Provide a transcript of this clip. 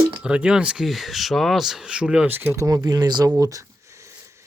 Радянський ШААЗ, Шулявський автомобільний завод.